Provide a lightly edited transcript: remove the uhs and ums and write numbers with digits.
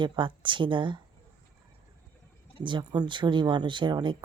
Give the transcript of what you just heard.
পাচ্ছি না। যখন শুনি মানুষের অনেক।